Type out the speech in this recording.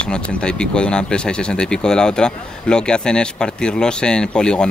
Son 80 y pico de una empresa y 60 y pico de la otra, lo que hacen es partirlos en poligonales.